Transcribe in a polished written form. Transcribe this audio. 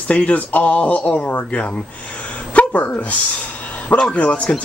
Stages all over again. Poopers! But okay, let's continue.